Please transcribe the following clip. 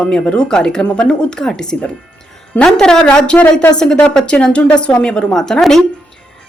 ಅವರು ಕಾರ್ಯಕ್ರಮವನ್ನು ಉದ್ಘಾಟಿಸಿದರು. ನಂತರ ರಾಜ್ಯ ರೈತ ಸಂಘದ ಪಚ್ಚೆ ನಂಜುಂಡಸ್ವಾಮಿ ಅವರು ಮಾತನಾಡಿ,